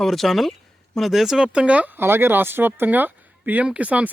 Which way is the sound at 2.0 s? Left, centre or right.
Right.